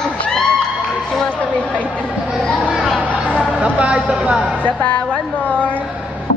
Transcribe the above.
Sumasabay. Isa pa, isa pa. Isa pa, one more.